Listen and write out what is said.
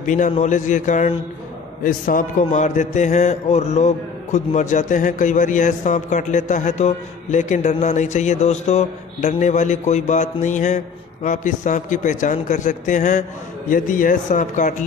बिना नॉलेज के कारण इस सांप को मार देते हैं और लोग खुद मर जाते हैं। कई बार यह सांप काट लेता है तो, लेकिन डरना नहीं चाहिए दोस्तों, डरने वाली कोई बात नहीं है। आप इस सांप की पहचान कर सकते हैं। यदि यह सांप काट।